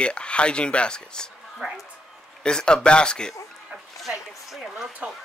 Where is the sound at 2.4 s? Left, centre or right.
Centre.